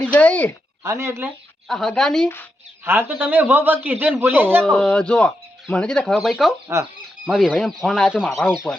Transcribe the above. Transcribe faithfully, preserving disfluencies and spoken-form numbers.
જઈ. અને એટલે? આ હગાની. હા, તો તમે ઉભો ઉભો કીધું ને ભૂલી જાઓ. જો મને જે ખબર ભાઈ કહું. હા. મારી ભાઈ ફોન આવ્યો તો મારા ઉપર.